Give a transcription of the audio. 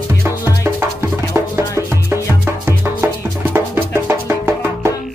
Kilai, kilai, yang kili.